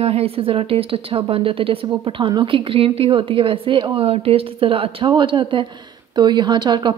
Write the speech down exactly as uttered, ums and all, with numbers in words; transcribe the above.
है, इससे ज़रा टेस्ट अच्छा बन जाता है, जैसे वो पठानों की ग्रीन टी होती है वैसे, और टेस्ट ज़रा अच्छा हो जाता है। तो यहाँ चार कप।